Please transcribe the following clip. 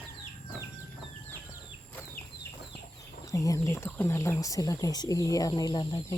Ayan, dito ko na lang sila guys ilalagay.